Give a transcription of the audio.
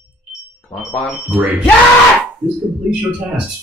Come on, come on. Great. Yes! This completes your tasks.